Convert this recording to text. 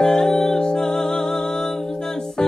Of the